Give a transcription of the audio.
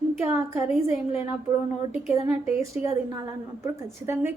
ఇంకా కర్రీస్ ఏం లేనప్పుడు నోటికి ఏదైనా టేస్టీగా తినాలన్నప్పుడు ఖచ్చితంగా.